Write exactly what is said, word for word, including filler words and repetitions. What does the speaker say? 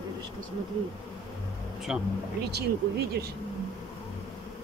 Иришка, смотри. Че? Личинку видишь?